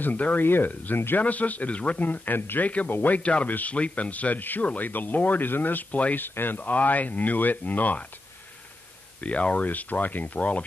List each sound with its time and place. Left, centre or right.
0.0 s speech: left
0.9 s speech: left
1.2 s a man's voice: left
2.0 s speech: left
2.6 s a man's voice: left
2.9 s speech: left
3.2 s a man's voice: left
6.1 s speech: left
9.2 s speech: left